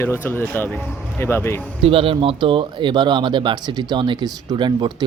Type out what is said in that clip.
চলে যেতে হবে এভাবেই। প্রতিবারের মতো এবারও আমাদের ভার্সিটিতে অনেক স্টুডেন্ট ভর্তি।